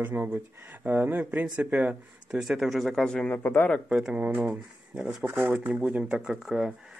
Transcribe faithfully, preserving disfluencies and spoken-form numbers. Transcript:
Должно быть. Ну и в принципе, то есть это уже заказываем на подарок, поэтому, ну, распаковывать не будем, так как.